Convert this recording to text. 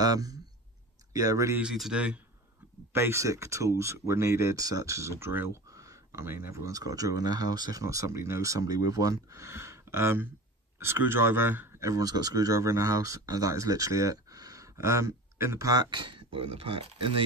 Yeah, really easy to do. Basic tools were needed, such as a drill. I mean, everyone's got a drill in their house. If not, somebody knows somebody with one. Screwdriver, everyone's got a screwdriver in their house, and that is literally it. In the pack, well, in the